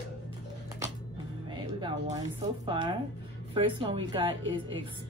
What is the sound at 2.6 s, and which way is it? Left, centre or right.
A woman's voice, centre.